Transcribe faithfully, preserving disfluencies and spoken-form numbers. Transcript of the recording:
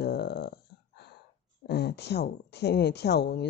嗯，跳舞，跳，因为跳舞你。